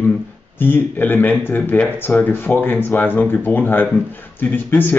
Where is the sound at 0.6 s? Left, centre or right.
Left.